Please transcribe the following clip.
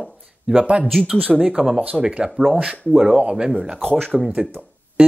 Il va pas du tout sonner comme un morceau avec la planche ou alors même la croche comme une tête de temps.